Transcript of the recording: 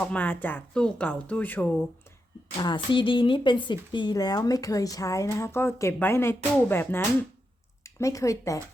ออกมาจากตู้เก่าตู้โชว์ ซีดีนี้เป็น 10 ปีแล้วไม่เคยใช้นะคะ ก็เก็บไว้ในตู้แบบนั้น ไม่เคยแตะ